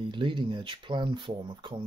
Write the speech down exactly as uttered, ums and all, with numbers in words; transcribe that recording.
The leading edge planform of concrete.